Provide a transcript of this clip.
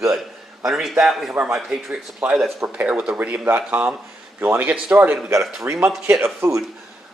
Good. Underneath that, we have our My Patriot Supply. That's preparewithiridium.com. If you want to get started, we got a 3-month kit of food.